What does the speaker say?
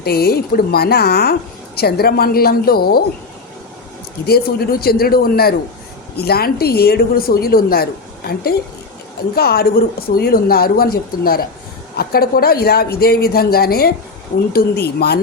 అంటే ఇప్పుడు మన చంద్రమండలంలో ఇదే సూర్యుడు చంద్రుడు ఉన్నారు. ఇలాంటి ఏడుగురు సూర్యులు ఉన్నారు. అంటే ఇంకా ఆరుగురు సూర్యులు ఉన్నారు అని చెప్తున్నారు. అక్కడ కూడా ఇలా ఇదే విధంగానే ఉంటుంది. మన.